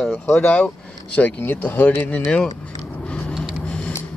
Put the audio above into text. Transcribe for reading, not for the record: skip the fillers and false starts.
Hood out so I can get the hood in and out.